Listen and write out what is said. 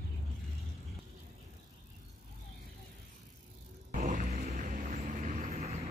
(no speech)